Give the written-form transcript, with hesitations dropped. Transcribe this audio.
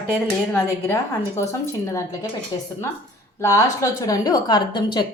పట్టేది లేదు నా దగ్గర, అందుకోసం చిన్న దాంట్లోకే పెట్టేస్తున్నా. లాస్ట్లో చూడండి ఒక అర్ధం.